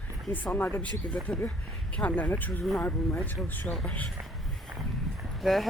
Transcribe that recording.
İnsanlar da bir şekilde tabii kendilerine çözümler bulmaya çalışıyorlar. Ve